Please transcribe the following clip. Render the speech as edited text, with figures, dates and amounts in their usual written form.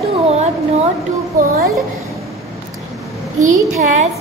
Too hot nor too cold. It has.